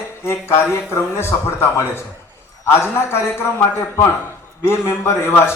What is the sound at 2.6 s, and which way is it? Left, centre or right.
Speech, left.